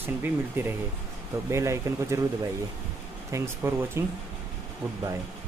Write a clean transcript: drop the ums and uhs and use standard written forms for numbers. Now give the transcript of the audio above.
भी मिलती रहे। तो बेल आइकन को ज़रूर दबाइए। Thanks for watching, good bye.